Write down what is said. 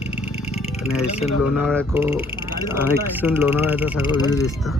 आणि हैसून लोणावळ्याको, हैसून लोणावळ्याचा सगळं व्ह्यू दिसता.